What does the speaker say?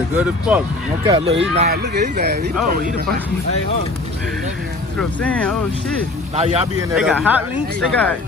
Good as fuck. Okay, look, he not. Look at his ass. Oh, he the first one. Hey, huh? That's what I'm saying. Oh shit. Nah, y'all be in there. They got hot links. They got.